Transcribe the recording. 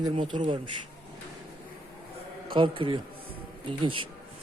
Motoru varmış. Kar kürüyor. İlginç.